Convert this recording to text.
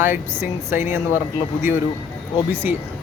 നായബ് സിംഗ് സൈനി എന്ന് പറഞ്ഞിട്ടുള്ള പുതിയൊരു OBC.